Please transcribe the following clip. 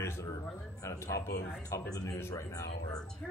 That are kind of top of the news right now are